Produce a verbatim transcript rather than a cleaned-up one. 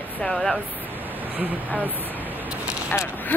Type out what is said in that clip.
So that was, I was, I don't know.